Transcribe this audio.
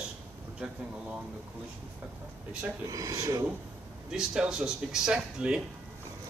Projecting along the collision vector. Exactly. So this tells us exactly.